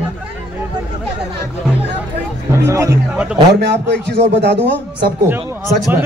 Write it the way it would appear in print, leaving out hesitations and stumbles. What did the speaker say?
और मैं आपको एक चीज और बता दूंगा सबको, सच में।